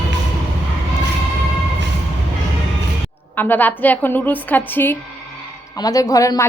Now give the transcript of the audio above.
আমরা রাত্রে এখন নুডলস খাচ্ছি। আমাদের ঘরের মালিক।